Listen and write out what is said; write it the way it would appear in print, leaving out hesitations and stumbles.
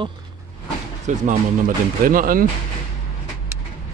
So, jetzt machen wir nochmal den Brenner an.